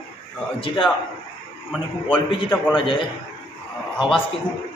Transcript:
যেটা মানে খুব অল্পে যেটা বলা যায়, হাওয়াসকে খুব।